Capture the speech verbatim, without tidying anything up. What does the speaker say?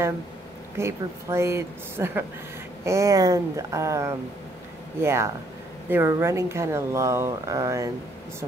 Paper plates, and um, yeah, they were running kind of low on some.